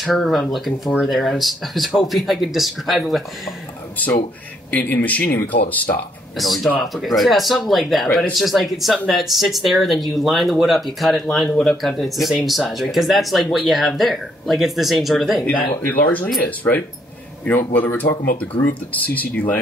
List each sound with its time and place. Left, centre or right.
0.0 s speech: centre
4.6 s speech: left
6.3 s speech: centre
15.8 s speech: left